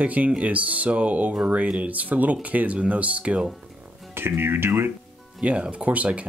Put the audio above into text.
Picking is so overrated. It's for little kids with no skill. Can you do it? Yeah, of course I can.